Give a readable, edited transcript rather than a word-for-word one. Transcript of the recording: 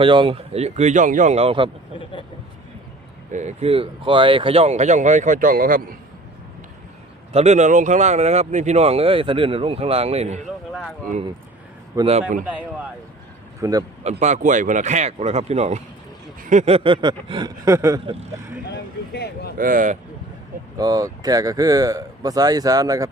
ขยองคือย่องย่องเอาครับ เออคือคอยขย่องขย่องคอยจ้องเอาครับ ถ้าลื่นน่ะลงข้างล่างเลยนะครับ นี่พี่น้องเอ้ยถ้าลื่นน่ะลงข้างล่างเลยนี่ ลงข้างล่าง อืม เพิ่นน่ะเพิ่น บันไดว่ะ เพิ่นน่ะอันป้ากล้วยเพิ่นน่ะแขกนะครับ พี่น้อง อะไรมันคือแค่วะ เออ ก็แขกก็คือภาษาอีสานนะครับ